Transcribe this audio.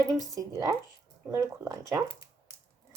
Silgiler. Bunları kullanacağım.